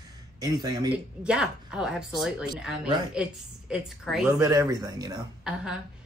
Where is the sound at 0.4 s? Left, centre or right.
Centre.